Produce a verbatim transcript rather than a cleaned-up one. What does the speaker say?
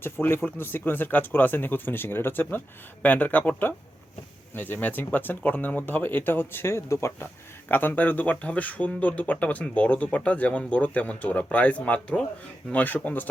Fully full কিন্তু সিকোয়েন্সের কাজ করা আছে, নিখুঁত ফিনিশিং এর। এটা হচ্ছে আপনার প্যান্টের কাপড়টা, এই যে ম্যাচিং পাচ্ছেন, কটনের মধ্যে হবে। এটা হচ্ছে দোপাট্টা, কাতান পায়ের দোপাট্টা হবে, সুন্দর দোপাট্টা পাচ্ছেন, বড় দোপাট্টা, যেমন বড় তেমন চওড়া। প্রাইস মাত্র নয়শো পঞ্চাশ।